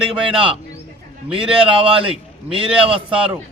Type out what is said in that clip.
పోయినా మీరే రావాలి, మీరే వస్తారు.